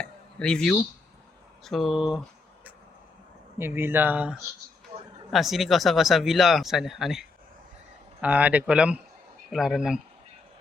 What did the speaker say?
Review. So ni villa. Ah, sini kawasan-kawasan villa sana. Ha, ni. Ah, ada kolam renang.